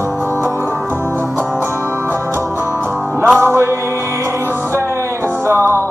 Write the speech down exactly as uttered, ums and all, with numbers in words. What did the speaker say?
And on the way you sang a song.